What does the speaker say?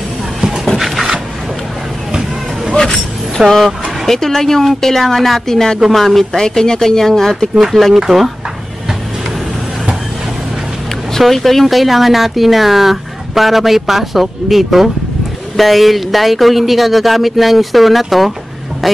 So, ito lang yung kailangan natin na gumamit. Ay kanya-kanyang technique lang ito. So, ito yung kailangan natin na para may pasok dito. Dahil kung hindi ka gagamit ng straw na to, ay